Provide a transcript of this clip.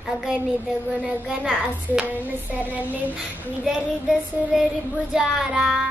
అగణిత గుణగణ అసురను Sharani విదరిద సురరి భుజారా.